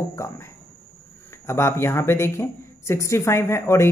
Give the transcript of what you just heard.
कम है। अब आप यहाँ पे देखें 65 है और।